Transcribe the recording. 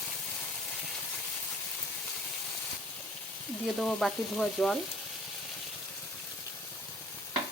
দিয়ে দেবো বাটি ধোয়া জল।